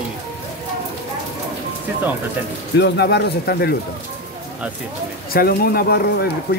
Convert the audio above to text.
Sí estamos presentes. Los Navarros están de luto. Así es también. Salomón Navarro, el cuñado.